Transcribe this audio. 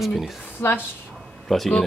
Penis. Flush. Flush in.